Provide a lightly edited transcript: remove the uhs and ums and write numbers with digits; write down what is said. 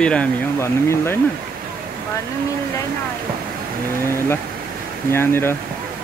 बिरामी हो भन्नु मिल्दैन? भन्नु मिल्दैन। ए ल, यहाँनिर।